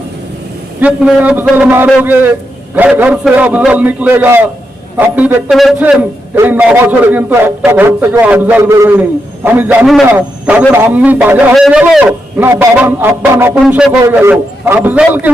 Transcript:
কিতনে আফজাল মারোগে, ঘর ঘর সে আফজাল নিকলেগা। আপনি দেখতে পাচ্ছেন এই 9 বছরে কিন্তু একটা ঘর থেকেও আফজাল বেরোয়নি। আমি জানি না তাদের আম্মি বাজা হয়ে গেল না বাবা আব্বা নপুংসক হয়ে গেল। আফজাল।